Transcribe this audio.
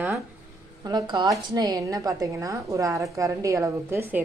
நல்லா காய்ச்சின எண்ணெய் பார்த்தீங்கன்னா ஒரு அரை கரண்டி அளவுக்கு.